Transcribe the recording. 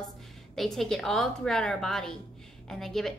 They take it all throughout our body and they give it